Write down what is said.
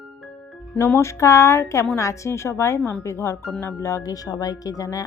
নমস্কার, কেমন আছেন সবাই? মাম্পি ঘরকন্যা ব্লগে সবাইকে জানাই।